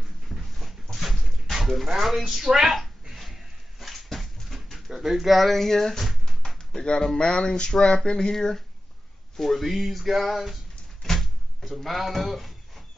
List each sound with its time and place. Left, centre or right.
0.3 s dog: centre
1.2 s a sound: centre
2.0 s speech: centre
2.4 s speech: centre
3.8 s dog: centre
4.9 s speech: centre
5.5 s a sound: centre
6.7 s speech: left
9.4 s speech: centre
11.0 s door: centre
11.7 s speech: centre